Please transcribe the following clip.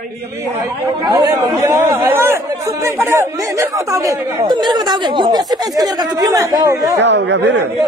Supreme court मेरे को बताओगे, तुम मेरे को बताओगे, UPSC bench clear कर चुकी हूँ मैं। क्या हो गया फिर?